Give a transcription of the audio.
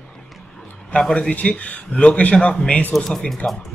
তারপরে দিচ্ছি location of main source of income.